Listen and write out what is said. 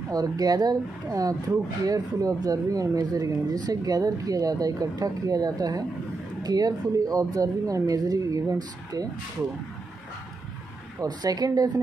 और gather through carefully observing and measuring, जिसे gather किया जाता है, इकट्ठा किया जाता है carefully observing and measuring events के थ्रू। और सेकेंड।